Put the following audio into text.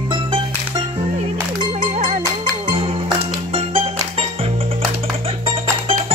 Hindi ko na ano.